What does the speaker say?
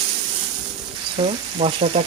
So মশলাটা।